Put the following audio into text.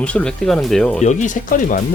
점수를 획득하는데요. 여기 색깔이 맞네.